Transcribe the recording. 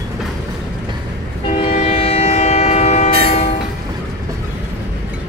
(no speech)